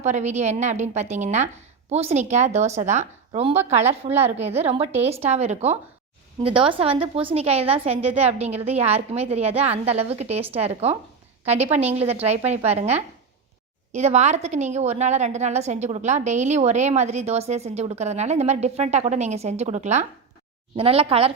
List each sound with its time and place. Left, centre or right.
0.0 s a woman's voice: right